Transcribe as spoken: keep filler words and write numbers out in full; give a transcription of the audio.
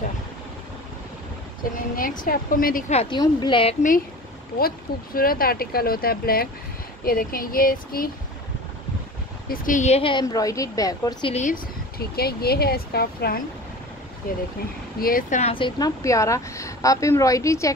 चलिए नेक्स्ट आपको मैं दिखाती हूँ ब्लैक में, बहुत खूबसूरत आर्टिकल होता है ब्लैक। ये देखें, ये इसकी इसकी ये है एम्ब्रॉयडर्ड बैक और स्लीव्स, ठीक है। ये है इसका फ्रंट, ये देखें, ये इस तरह से इतना प्यारा, आप एम्ब्रॉयडरी चेक।